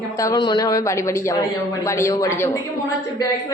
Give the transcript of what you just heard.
তখন মনে হবে বাড়ি বাড়ি যাবো, বাড়ি যাবো, বাড়ি যাবো। মনে হচ্ছে ব্যাগ।